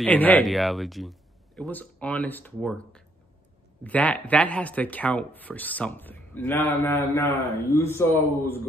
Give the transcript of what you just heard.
And hey, ideology. It was honest work. That has to count for something. Nah. You saw what was